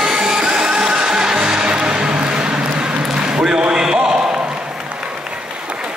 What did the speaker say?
우리 어머니,